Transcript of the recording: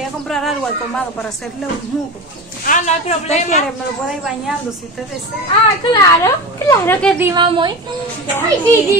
Voy a comprar algo al colmado para hacerle un jugo. Ah, no hay problema. Si usted quiere, me lo puede ir bañando si usted desea. Ah, claro, claro que sí, mami. Ay, sí.